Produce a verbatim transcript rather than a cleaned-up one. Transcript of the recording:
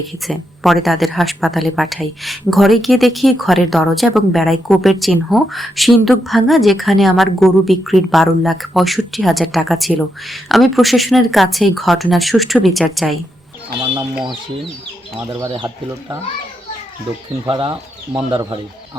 রেখেছে। পরে তাদের হাসপাতালে পাঠাই। ঘরে গিয়ে দেখি ঘরের দরজা এবং বেড়ায় কোপের চিহ্ন, সিন্দুক ভাঙা, যেখানে আমার গরু বিক্রির বারো লাখ পঁয়ষট্টি হাজার টাকা ছিল। আমি প্রশাসনের কাছে এই ঘটনার সুষ্ঠু বিচার চাই। আমার নাম মহসিন, আমাদের বাড়ি হাতিলোটা, দক্ষিণ পাড়া, মন্দারবাড়ি।